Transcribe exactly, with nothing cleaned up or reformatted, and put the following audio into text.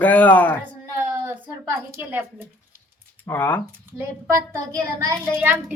थोडंसं न- सरपा हे केलंय आपलं. हा. लय पातळ केलं नाही, लय आमटी.